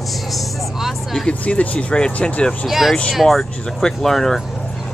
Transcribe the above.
This is awesome. You can see that she's very attentive. She's very smart. She's a quick learner.